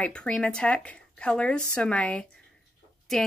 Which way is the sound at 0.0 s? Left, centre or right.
Left.